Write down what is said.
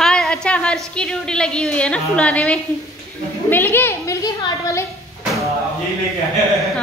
अच्छा, हर्ष की ड्यूटी लगी हुई है ना फुलाने में। मिल गए हार्ट वाले? हाँ, यही लेके आए।